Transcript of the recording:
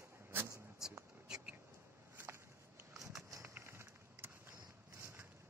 Разные цветочки.